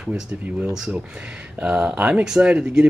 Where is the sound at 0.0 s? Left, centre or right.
Centre.